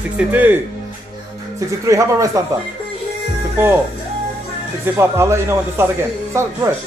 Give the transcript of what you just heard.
62, 63, have a rest, Anta. 64, 65, I'll let you know when to start again. Start rest.